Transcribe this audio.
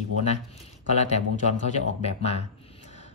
โวลต์นะ ก็แล้วแต่วงจรเขาจะออกแบบมา